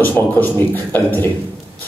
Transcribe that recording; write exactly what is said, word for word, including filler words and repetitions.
Smá kosmík ævintýri.